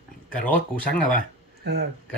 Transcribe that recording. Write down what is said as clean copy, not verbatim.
Cà rốt củ sắn rồi ba. Cà.